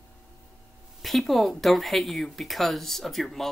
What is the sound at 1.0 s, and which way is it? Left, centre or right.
Speech, centre.